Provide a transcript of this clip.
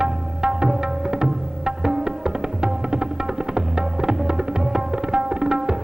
(no speech)